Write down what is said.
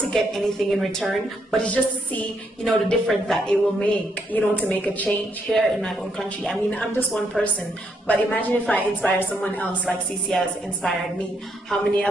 To get anything in return, but it's just to see, you know, the difference that it will make, you know, to make a change here in my own country. I mean, I'm just one person, but imagine if I inspire someone else like Cece has inspired me. How many